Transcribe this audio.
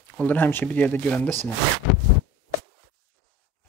Onları həmişə bir yerdə görəndə silin.